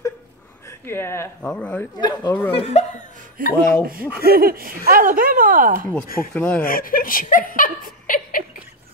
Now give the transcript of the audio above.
Yeah. All right. All right. Wow. Alabama! You almost poked an eye out.